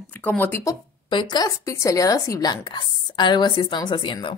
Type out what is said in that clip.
Como tipo pecas pixeleadas y blancas. Algo así estamos haciendo.